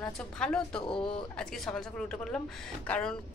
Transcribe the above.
আছো ভালো। তো আজকে সকাল সকাল উঠে পড়লাম, কারণ